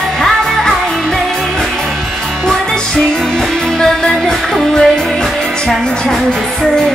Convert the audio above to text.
他的暧昧，我的心慢慢的枯萎，悄悄的碎。